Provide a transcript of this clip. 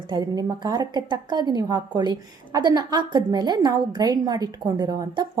ಇದ್ದೀನಿ. ನಿಮ್ಮ ಖಾರಕ್ಕೆ ತಕ್ಕಾಗಿ ನೀವು ಹಾಕ್ಕೊಳ್ಳಿ. ಅದನ್ನು ಹಾಕಿದ್ಮೇಲೆ ನಾವು ಗ್ರೈಂಡ್ ಮಾಡಿ ಇಟ್ಕೊಂಡಿರೋವಂಥ.